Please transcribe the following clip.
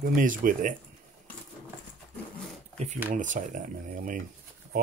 Them is with it, if you want to take that many. I mean,